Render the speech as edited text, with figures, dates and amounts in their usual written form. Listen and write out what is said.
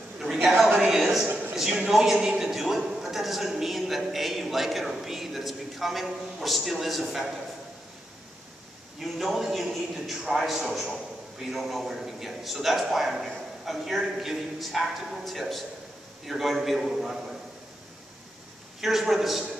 The reality is you know you need to do it, but that doesn't mean that A, you like it, or B, that it's becoming or still is effective. You know that you need to try social, but you don't know where to begin. So that's why I'm here. I'm here to give you tactical tips that you're going to be able to run with. Here's where the